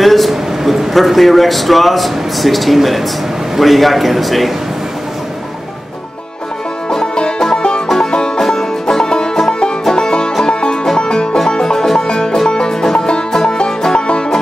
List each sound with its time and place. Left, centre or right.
0.0 s a sound: centre
0.3 s a sound: centre
0.9 s a man's voice: centre
6.9 s music: left
8.4 s music: centre
11.6 s music: centre
13.3 s music: centre